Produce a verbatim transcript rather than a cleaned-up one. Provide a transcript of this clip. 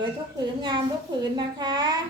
วยทุกผืนงามทุกผืนนะคะ